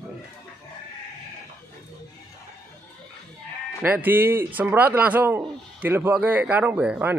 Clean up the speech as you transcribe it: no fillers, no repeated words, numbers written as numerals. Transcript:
Nek disemprot langsung dilebokke karung piye? Wani.